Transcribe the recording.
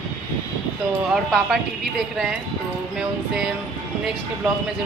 तो और पापा टीवी देख रहे हैं, तो मैं उनसे नेक्स्ट के ब्लॉग में।